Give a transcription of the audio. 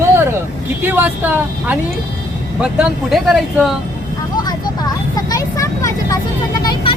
तर किती वाजता आणि मतदान कुठे करायचं? अहो आजोबा, सकाळी 7 वाजेपासून संध्याकाळी 5.